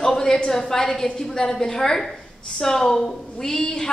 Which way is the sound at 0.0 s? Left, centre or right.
Centre.